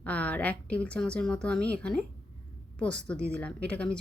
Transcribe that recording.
আর 1 table চামচের মতো আমি এখানে পোস্ত দিয়ে দিলাম। এটাকে আমি